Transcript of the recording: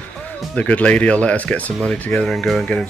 The good lady will let us get some money together and go and get him.